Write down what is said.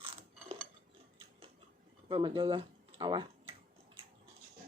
เปิดมาเจอเลยเอาไว้